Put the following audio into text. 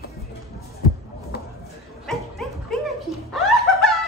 Ven, ven, ven aquí.